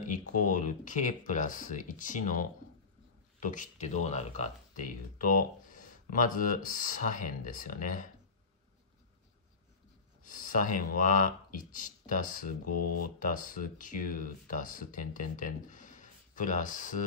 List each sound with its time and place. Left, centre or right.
0.0 s speech: left
10.2 s speech: left